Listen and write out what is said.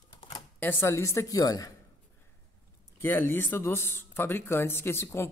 Essa lista aqui, olha, que é a lista dos fabricantes que esse